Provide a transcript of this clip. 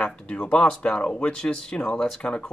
Have to do a boss battle, which is, you know, that's kind of cool.